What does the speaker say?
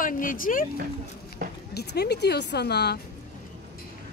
Anneciğim? Gitme mi diyor sana?